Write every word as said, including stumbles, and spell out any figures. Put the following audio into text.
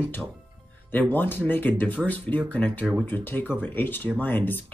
Intel. They wanted to make a diverse video connector which would take over H D M I and display.